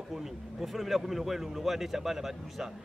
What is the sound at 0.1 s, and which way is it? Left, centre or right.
A man's voice, centre.